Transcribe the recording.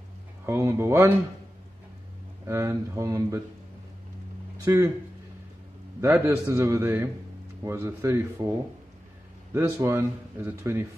Hole number 1 and hole number 2. That distance over there was a 34. This one is a 24.